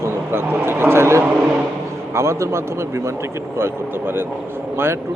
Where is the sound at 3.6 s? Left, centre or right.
Right.